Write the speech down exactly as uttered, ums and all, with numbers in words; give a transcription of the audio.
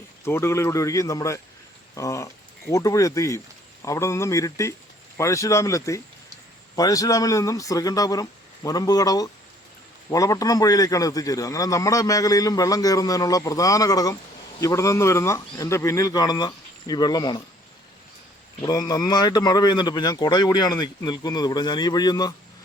തോടുകളിലൂടെ ഒഴുകി നമ്മുടെ ആ, കൂട്ടുപുഴ എത്തുകയും അവിടെ നിന്നും ഇരിട്ടി പഴശ്ശി ഡാമിലെത്തി, പഴശ്ശി ഡാമിൽ നിന്നും ശ്രീകണ്ഠാപുരം, മുനമ്പുകടവ്, വളപട്ടണം പുഴയിലേക്കാണ് എത്തിച്ചേരുക. അങ്ങനെ നമ്മുടെ മേഖലയിലും വെള്ളം കയറുന്നതിനുള്ള പ്രധാന ഘടകം ഇവിടെ നിന്ന് വരുന്ന എന്റെ പിന്നിൽ കാണുന്ന ഈ വെള്ളമാണ്. ഇവിടെ നന്നായിട്ട് മഴ പെയ്യുന്നുണ്ട്. ഇപ്പം ഞാൻ കുടയൂടിയാണ് നിൽക്കുന്നത്. ഇവിടെ ഞാൻ ഈ വഴിയൊന്ന്.